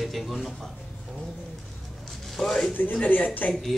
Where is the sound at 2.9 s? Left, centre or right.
Left.